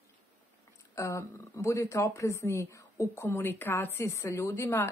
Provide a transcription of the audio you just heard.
Budite oprezni u komunikaciji sa ljudima.